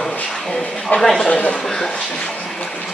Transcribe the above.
Ograniczony do.